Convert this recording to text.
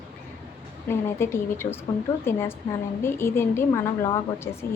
నేనైతే టీవీ చూసుకుంటూ తినేస్తున్నానండి. ఇదండి మన వ్లాగ్ వచ్చేసి.